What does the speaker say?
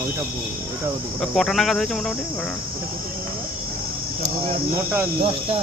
ওইটা কটা নাগাদ হয়েছে মোটামুটি? 9টা।